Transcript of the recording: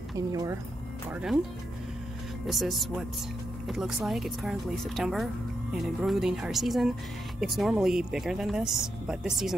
In your garden. This is what it looks like. It's currently September and it grew the entire season. It's normally bigger than this, but this season